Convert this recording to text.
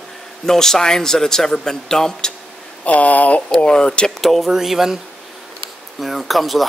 No signs that it's ever been dumped or tipped over even. You know, it comes with a